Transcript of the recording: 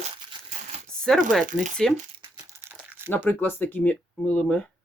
Серветниці, наприклад, з такими милими.